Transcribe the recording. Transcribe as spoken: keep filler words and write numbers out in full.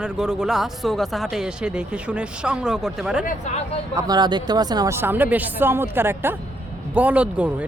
গরুগুলা চৌগাছা হাটে এসে দেখে শুনে সংগ্রহ করতে পারেন। আপনারা দেখতে পাচ্ছেন আমার সামনে বেশ চমৎকার একটা বলদ গরু।